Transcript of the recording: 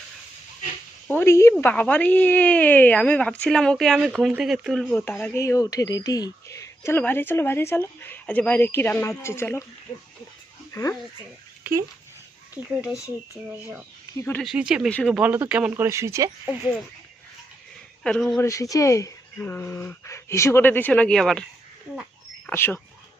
ওরে বাবারে, আমি ভাবছিলাম ওকে আমি ঘুম থেকে তুলবো, তার আগেই ও উঠে রেডি। চলো বাইরে চলো, বাইরে চলো। আজ বাইরে কি রান্না হচ্ছে চলো। হ্যাঁ, কি কি করে শুয়েছে মেশো? কি করে শুয়েছে মেশুকে বলো তো, কেমন করে শুয়েছে? এরকম করে শুয়েছে। হিসু করে দিছো নাকি আবার? না। আসো।